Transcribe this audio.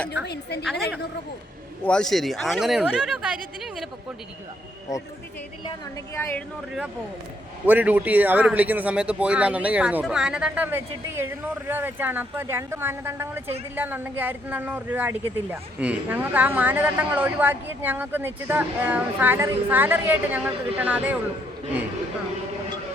രൂപ ഇൻസെന്റീവ് 700 രൂപ പോകും. ഓ, അത് ശരി, അങ്ങനെയുണ്ട്. ഓരോരോ കാര്യത്തിനും ഇങ്ങനെ പൊക്കോണ്ടിരിക്കുക. ഓക്കെ. ഡ്യൂട്ടി ചെയ്തില്ല എന്നുണ്ടെങ്കിൽ ആ 700 രൂപ പോകും. ഒരു ഡ്യൂട്ടി അവർ വിളിക്കുന്ന സമയത്ത് പോയില്ല എന്നുണ്ടെങ്കിൽ 700 10 രൂപ. മാനദണ്ഡം വെച്ചിട്ട് 700 രൂപ വെച്ചാണ്. അപ്പൊ രണ്ട് മാനദണ്ഡങ്ങൾ ചെയ്തില്ല എന്നുണ്ടെങ്കിൽ 1400 രൂപ അടിക്കത്തില്ല. ഞങ്ങൾക്ക് ആ മാനദണ്ഡങ്ങൾ ഒഴിവാക്കി ഞങ്ങൾക്ക് നിശ്ചിത സാലറി ആയിട്ട് ഞങ്ങൾക്ക് കിട്ടണം, അതേ ഉള്ളൂ.